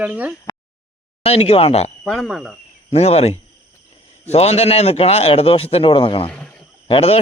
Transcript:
എനിക്ക് വേണ്ട. പണം വേണ്ട. നിങ്ങൾ പറയും, സ്വതന്ത്രനായി നിൽക്കണ, ഇടതുപക്ഷത്തിന്റെ കൂടെ നിൽക്കണം. ഇടതുപക്ഷം.